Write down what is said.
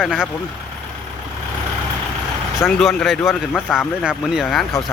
นะครับผม สั่งด่วนก็ได้ด่วนขึ้นมาสามเลยนะครับมื้อนี้งานเขา